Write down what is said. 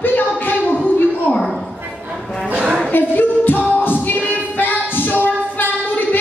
Be okay with who you are. If you tall, skinny, fat, short, flat, booty,